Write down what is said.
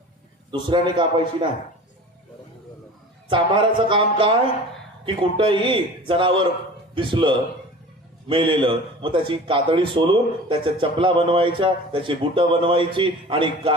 दुसऱ्याने कापायची नाही. चांभाराचं काम काय की कुठंही जनावर दिसलं मेलेलं, मग त्याची कातडी सोलून त्याच्या चपला बनवायच्या, त्याची बुटं बनवायची आणि.